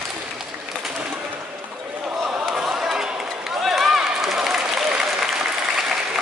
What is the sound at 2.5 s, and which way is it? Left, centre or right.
Run, centre.